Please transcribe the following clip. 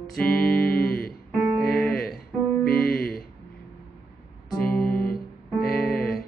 G A B G A.